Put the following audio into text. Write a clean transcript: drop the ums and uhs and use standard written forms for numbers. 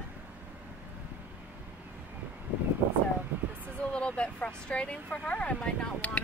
So this is a little bit frustrating for her. I might not want